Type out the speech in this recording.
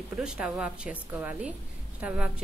ఇప్పుడు stove off చేసుకోవాలి. Stove off.